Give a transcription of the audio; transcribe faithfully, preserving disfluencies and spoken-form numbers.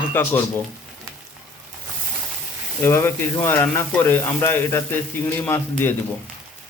হালকা করব। এভাবে কিছু সময় রান্না করে আমরা এটাতে চিংড়ি মাছ দিয়ে দিব।